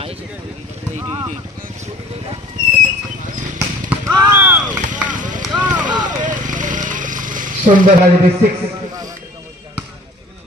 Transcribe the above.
ସୁନ୍ଦର ଲାଗିଛି 6।